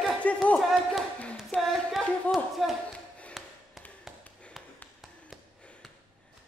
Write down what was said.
師傅，師傅。